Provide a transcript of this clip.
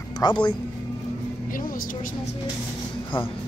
Probably. You know what store smells weird? Huh.